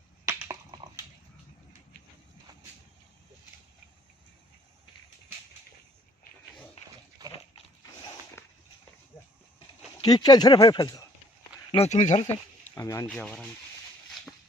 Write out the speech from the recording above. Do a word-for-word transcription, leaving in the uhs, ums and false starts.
ঠিকঠাক ধরে ফেলে ফেলতো। লো, তুমি ধরো স্যার। আমি আনছি, আবার আনছি।